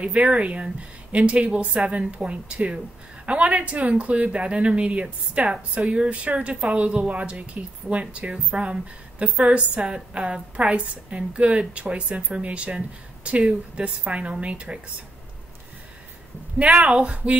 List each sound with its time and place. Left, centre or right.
0.0 s a woman's voice: right
16.8 s a woman's voice: right